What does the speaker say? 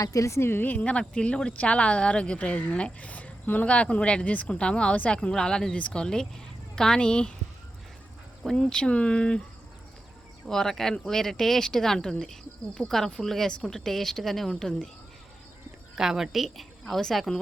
నాకు తెలిసినవి ఇవి. ఇంకా నాకు తెలియని కూడా చాలా ఆరోగ్య ప్రయోజనాలు ఉన్నాయి. మునగాకును కూడా ఎట్లా తీసుకుంటాము, అవిసాకును కూడా అలానే తీసుకోవాలి. కానీ కొంచెం ఒక రకం వేరే టేస్ట్గా ఉంటుంది. ఉప్పు కారం ఫుల్గా వేసుకుంటే టేస్ట్గానే ఉంటుంది. కాబట్టి అవిసాకును.